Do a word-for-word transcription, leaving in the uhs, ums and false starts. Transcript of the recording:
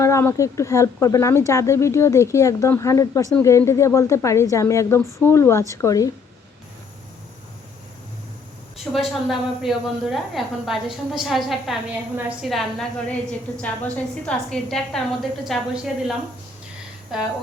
আমাকে একটু হেল্প করবেন। আমি যাদের ভিডিও দেখি একদম hundred percent guarantee দিয়ে বলতে পারি যে আমি একদম ফুল ওয়াচ করি। শুভ সন্ধ্যা আমার প্রিয় বন্ধুরা, এখন বাজে সন্ধ্যা সাড়ে সাতটা। আমি এখন আসছি রান্না করে, এই যে একটু চা বসাইছি। তো আজকে ডেকটার মধ্যে একটু চা বসিয়ে দিলাম।